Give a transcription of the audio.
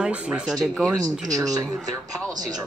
I see. So they're going to their policies are.